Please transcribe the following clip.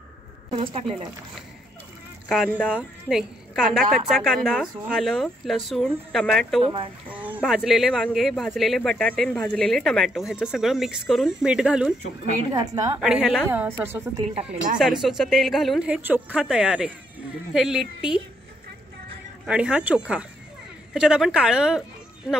सगळंच टाकलेलं आहे. कांदा नाही, कांदा, कच्चा कांदा, आलं, लसूण, टमॅटो, भाजलेले वांगे, भाजलेले बटाटे आणि भाजलेले टमॅटो, ह्याचं सगळं मिक्स करून मीठ घालून, मीठ घातलं आणि ह्याला सरसोचं तेल टाकलेलं आहे. सरसोचं तेल घालून हे चोखा तयार आहे. हे लिट्टी आणि हा चोखा. ह्याच्यात आपण काळं.